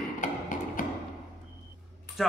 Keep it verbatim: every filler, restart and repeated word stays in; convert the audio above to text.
자,